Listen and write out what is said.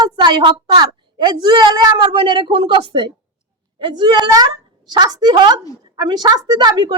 চাই হত্যার। এই জুয়েলে আমার বোনের খুন করছে, এই জুয়েলের শাস্তি হোক, আমি শাস্তি দাবি করি।